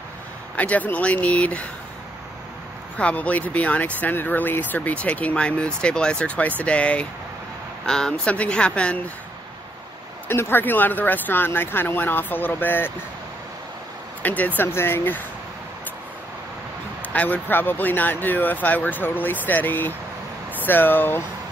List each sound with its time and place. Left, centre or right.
0.6 s speech: left
3.0 s speech: centre
10.2 s speech: left
14.2 s speech: left
14.6 s speech: left
17.1 s speech: left